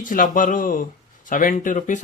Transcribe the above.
Each rubber 70 rupees.